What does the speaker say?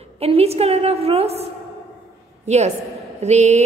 And which color of rose? Yes, red.